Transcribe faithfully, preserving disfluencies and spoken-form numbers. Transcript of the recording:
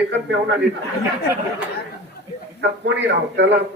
एकच मेवणार येतो. तर कोणी राहू त्याला.